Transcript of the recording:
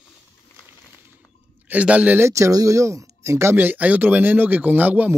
Es darle leche, lo digo yo. En cambio, hay otro veneno que con agua.